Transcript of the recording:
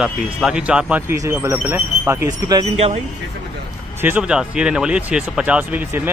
Piece, बाकी 4-5 piece available है। बाकी इसकी प्राइसिंग क्या भाई? 650। ये रहने वाली है 650 रुपये की सेल में।